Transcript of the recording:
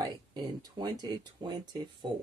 In 2024.